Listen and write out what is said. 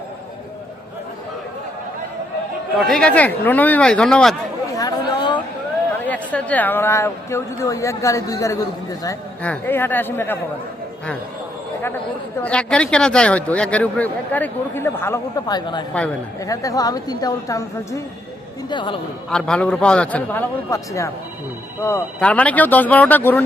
তো ঠিক আছে নুনবী ভাই, ধন্যবাদ। এই হাট হলো মানে এক সাইডে আমরা কেউ যদি ওই এক গাড়ি দুই গাড়ি গরু কিনতে চায়, এই হাটে আসে মেকআপ হবে না। এখানে গরু কিনতে পারবে। এক গাড়ি কেনা যায় হয়তো, এক গাড়ি উপরে। এক গাড়ি গরু কিনলে ভালো করতে পাইবে না এখানে। পাইবে না। এখানে দেখো আমি তিনটা গরু টান ফেলছি, তিনটাই ভালো গরু। আর ভালো করে পাওয়া যাচ্ছে না। আমি ভালো গরু পাচ্ছি না আর। তো তার মানে কেউ 10-12টা গরু।